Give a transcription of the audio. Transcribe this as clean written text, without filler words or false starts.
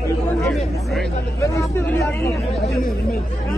Right?